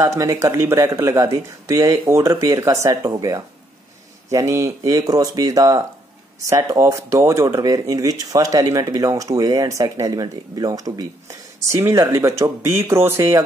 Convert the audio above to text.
साथ मैंने करली ब्रैकेट लगा दी तो ये ऑर्डर पेयर का सेट हो गया, यानी A cross B the set of those order pair in which first element belongs to A and second element belongs to B। Similarly बच्चों, B cross A।